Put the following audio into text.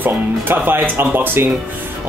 From Cardfight, unboxing.